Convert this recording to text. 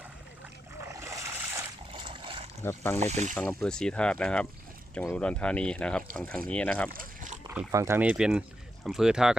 ครับฝั่งนี้เป็นฝั่งอำเภอศรีธาตุนะครับ จังหวัดอุดรธานีนะครับฝั่งทางนี้นะครับ ฝั่งทางนี้เป็นอำเภอท่า